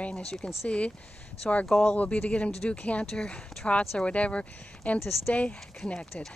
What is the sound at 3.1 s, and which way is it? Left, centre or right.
Speech, centre.